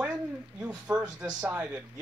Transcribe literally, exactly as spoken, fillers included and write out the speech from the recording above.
When you first decided,